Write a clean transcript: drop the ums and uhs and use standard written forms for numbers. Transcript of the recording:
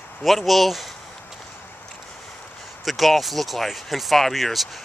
What will the Golf look like in 5 years?